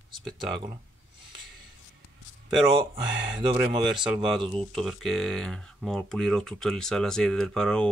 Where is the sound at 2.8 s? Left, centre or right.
Centre.